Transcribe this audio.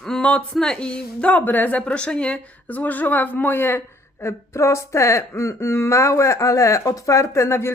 Mocne i dobre zaproszenie złożyła w moje proste, małe, ale otwarte na